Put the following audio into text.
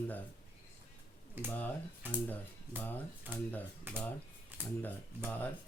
અંદર, બહાર, અંદર, બહાર, અંદર, બહાર, અંદર, બહાર.